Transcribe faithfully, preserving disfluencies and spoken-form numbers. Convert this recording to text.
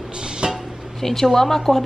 Gente, eu amo a cor.